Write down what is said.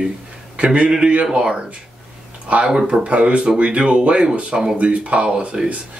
Community at large. I would propose that we do away with some of these policies.